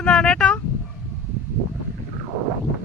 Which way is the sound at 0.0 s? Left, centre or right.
Centre.